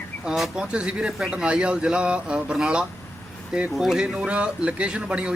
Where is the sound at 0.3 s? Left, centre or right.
Centre.